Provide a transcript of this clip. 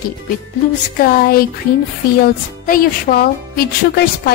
With blue sky, green fields, the usual, with sugar spice.